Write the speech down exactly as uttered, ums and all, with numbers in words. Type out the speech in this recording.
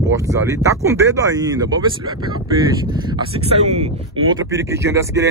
Postos ali, tá com o dedo ainda. Vamos ver se ele vai pegar peixe. Assim que sair um, um outra periquitinha dessa que ele